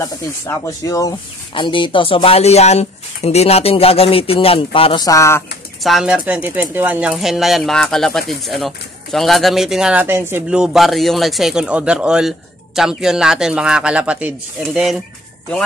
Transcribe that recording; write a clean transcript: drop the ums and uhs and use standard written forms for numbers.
Kalapatids. Tapos yung andito. So bali yan, hindi natin gagamitin yan para sa summer 2021, yung hen na yan mga kalapatids, ano. So ang gagamitin nga natin si Blue Bar, yung nag second overall champion natin mga kalapatids. And then yung